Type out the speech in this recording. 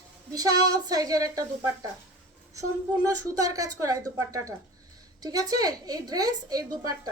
বিশাল সাইজের একটা দুপাট্টা, সম্পূর্ণ সুতার কাজ করা এই দুপাট্টাটা, ঠিক আছে? এই ড্রেস, এই দুপাট্টা।